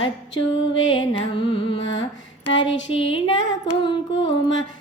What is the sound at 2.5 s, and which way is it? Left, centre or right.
Music, left.